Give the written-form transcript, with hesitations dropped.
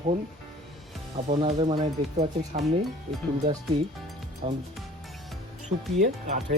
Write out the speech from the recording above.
এখন আপনাদের মানে দেখতে পাচ্ছেন সামনেই এই কুল গাছটি এখন শুকিয়ে কাঠে।